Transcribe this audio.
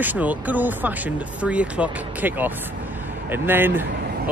Traditional, good old-fashioned 3 o'clock kickoff. And then